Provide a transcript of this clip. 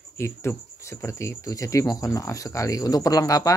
hidup seperti itu. Jadi mohon maaf sekali. Untuk perlengkapan.